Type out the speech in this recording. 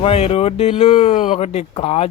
20 రోటీలు, ఒకటి.